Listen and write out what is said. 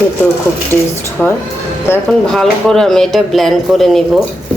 খেতেও খুব টেস্ট হয়। তো এখন ভালো করে আমি এটা ব্লেন্ড করে নিব।